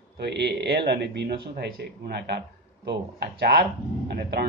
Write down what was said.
તો એ એલ અને બીનો શું થાય છે? ગુણાકાર. તો આ 4 અને 3.